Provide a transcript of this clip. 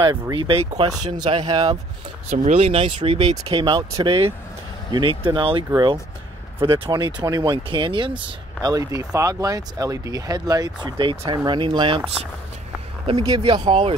Rebate questions I have. Some really nice rebates came out today. Unique Denali Grill for the 2021 Canyons. LED fog lights, LED headlights, your daytime running lamps. Let me give you a hauler.